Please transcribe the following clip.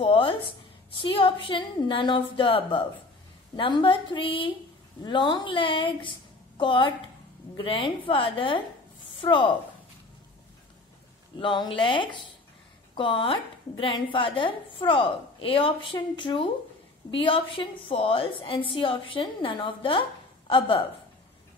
False. C option none of the above. Number 3, long legs caught grandfather frog. Long legs caught grandfather frog. A option true, B option false and C option none of the above.